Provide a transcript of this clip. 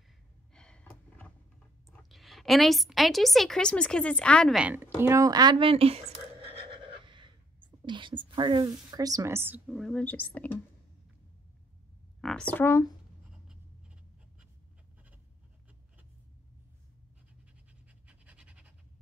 And I do say Christmas because it's Advent. You know, Advent is part of Christmas, religious thing. Astral.